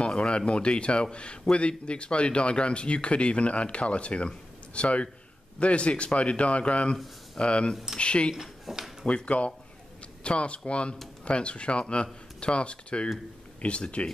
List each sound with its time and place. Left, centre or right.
0.0 s a man's voice: left
7.7 s speech: centre
8.0 s speech: left
8.4 s speech: centre
9.0 s a man's voice: left